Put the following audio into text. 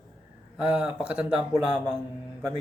Pakatandaan po lamang kami.